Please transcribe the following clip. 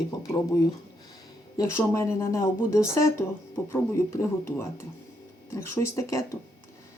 Попробую. Якщо в мене на нього буде все, то попробую приготувати. Так, щось таке то.